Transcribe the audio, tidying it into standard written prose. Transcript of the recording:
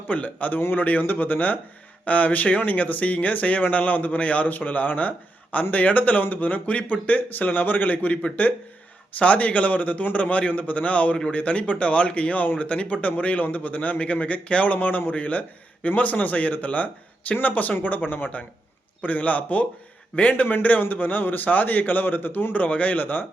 இல்லை. அது உங்களுடைய வந்து பார்த்தீங்கன்னா விஷயம். நீங்கள் அதை செய்யுங்க, செய்ய வேண்டாம்லாம் வந்து பார்த்தீங்கன்னா யாரும் சொல்லலை. ஆனால் அந்த இடத்துல வந்து பார்த்தீங்கன்னா குறிப்பிட்டு சில நபர்களை குறிப்பிட்டு சாதிய கலவரத்தை தூண்டுற மாதிரி வந்து பார்த்தீங்கன்னா அவர்களுடைய தனிப்பட்ட வாழ்க்கையும் அவங்களுடைய தனிப்பட்ட முறையில் வந்து பார்த்தீங்கன்னா மிக மிக கேவலமான முறையில் விமர்சனம் செய்யறதெல்லாம் சின்ன பசங்க கூட பண்ண மாட்டாங்க. புரியுதுங்களா? அப்போது வேண்டுமென்றே வந்து பார்த்தீங்கன்னா ஒரு சாதிய கலவரத்தை தூண்டுற வகையில தான்.